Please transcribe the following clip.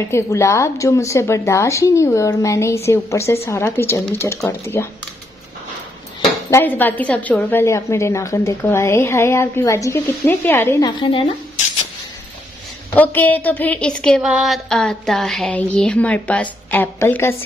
के गुलाब जो मुझसे बर्दाश्त ही नहीं हुए और मैंने इसे ऊपर से सारा किचर मिचर कर दिया। गाइस बाकी सब छोड़ो, पहले आप मेरे नाखून देखो। हाय हाय, आपकी बाजी के कितने प्यारे नाखून है ना। ओके, तो फिर इसके बाद आता है ये हमारे पास एप्पल का।